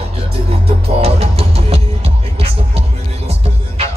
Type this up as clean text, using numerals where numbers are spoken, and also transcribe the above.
You did it, the party, baby. Ain't miss a moment, ain't no spilling.